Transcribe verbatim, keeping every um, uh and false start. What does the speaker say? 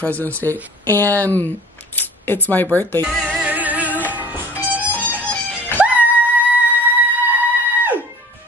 Fresno State, and it's my birthday.